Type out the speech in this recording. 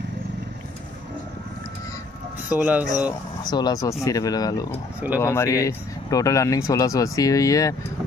1600 1680 रुपये लगा लो। तो हमारी टोटल अर्निंग 1680 हुई है।